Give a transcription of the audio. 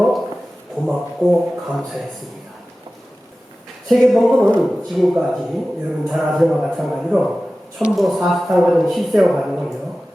고맙고 감사했습니다. 세계본부는 지금까지 여러분 잘 아시는 바와 마찬가지로 천보 43가정 실세와 가정을요.